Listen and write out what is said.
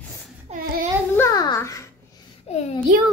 الله.